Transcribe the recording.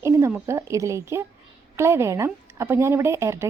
ഇനി നമുക്ക് ഇതിലേക്ക് ക്ലേ വേണം. അപ്പോൾ ഞാനിവിടെ എയർ ഡ്രൈ